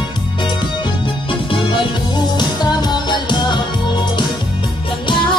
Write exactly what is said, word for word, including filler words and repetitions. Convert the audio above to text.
Maluta mga labon.